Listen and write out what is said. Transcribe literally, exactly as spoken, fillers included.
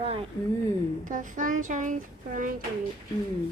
음. The sun shines brightly. 음.